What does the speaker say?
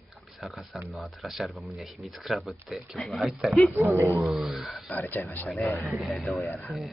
上坂さんの新しいアルバムには秘密クラブって曲が入ってたよ。そうです。バレちゃいましたね。どうやら。